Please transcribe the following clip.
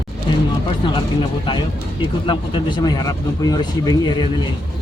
Ayan mga parts, nakarating na po tayo. Ikot lang po tayo doon sa may harap. Doon po yung receiving area nila eh.